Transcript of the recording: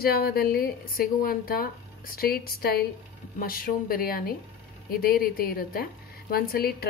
ಜಾವದಲ್ಲಿ ಸಿಗುವಂಥ street style mushroom biryani ಇದೇ ರೀತಿ ಇರುತ್ತೆ. ಒಂದ್ಸಲಿ.